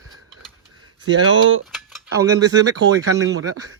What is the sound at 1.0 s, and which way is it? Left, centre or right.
Speech, right.